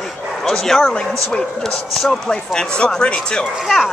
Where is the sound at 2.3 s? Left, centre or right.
Centre.